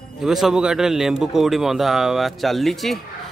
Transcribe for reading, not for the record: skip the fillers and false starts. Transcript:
ଏବେ ସବୁ ଗାଡ଼ିରେ ଲେମ୍ବୁ କଉଡ଼ି ବନ୍ଧା ହେବା ଚାଲିଛି।